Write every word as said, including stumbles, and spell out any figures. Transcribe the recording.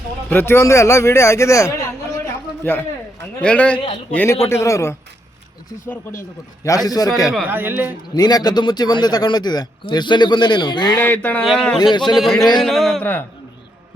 ಪ್ರತಿಯೊಂದು ಎಲ್ಲ ವಿಡಿಯೋ ಆಗಿದೆ. ಯಾ- ಹೇಳ್ರಿ, ಏನಕ್ಕೆ ಕೊಟ್ಟಿದ್ರು ಅವರು? ಯಾವ ಸಿಸ್ವರಕ್ಕೆ? ನೀನ್ ಯಾಕೆ ಕದ್ದು ಮುಚ್ಚಿ ಬಂದು ತಗೊಂಡೋಗ್ತಿದ್ದೆ? ಎಷ್ಟು ಸಲ ಬಂದೆ ನೀನು? ನೀವು ಎಷ್ಟು ಸಲ ಬಂದ್ರಿ? ಹತ್ರ.